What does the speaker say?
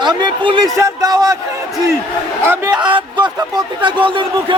আমি পুলিশের দাওয়া খেয়েছি, আমি 8-10টা প্রতিটা গলির মুখে।